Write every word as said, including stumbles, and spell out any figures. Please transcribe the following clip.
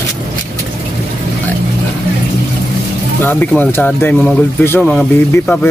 Grabe ka mga tsaday, mga goldfish oh, mga baby pa.